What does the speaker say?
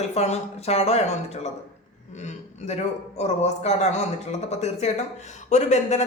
സെൽഫാണ്, ഷാഡോയാണ് വന്നിട്ടുള്ളത്. ഇതൊരു റിവേഴ്സ് കാർഡാണ് വന്നിട്ടുള്ളത്. അപ്പോൾ തീർച്ചയായിട്ടും ഒരു ബന്ധന.